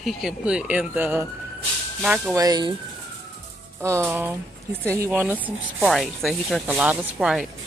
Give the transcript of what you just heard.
He can put in the microwave. He said he wanted some Sprite. So he drank a lot of Sprite.